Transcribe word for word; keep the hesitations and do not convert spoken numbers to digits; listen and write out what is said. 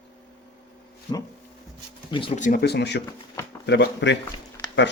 Ну, в інструкції написано, що треба при